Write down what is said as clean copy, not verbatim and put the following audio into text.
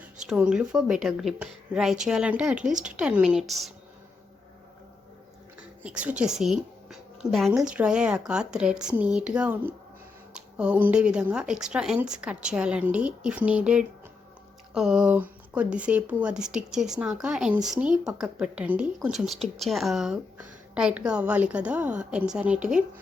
Stone glue for better grip. Dry చేయాలంటే at least 10 minutes. Next వచ్చేసి bangles dry అయ్యాక threads నీట్గా ఉండే విధంగా extra ends cut చేయాలండి. If needed కొద్దిసేపు అది స్టిక్ చేసినాక ఎండ్స్ని పక్కకు పెట్టండి. కొంచెం స్టిక్ టైట్గా అవ్వాలి కదా ఎండ్స్ అనేటివి.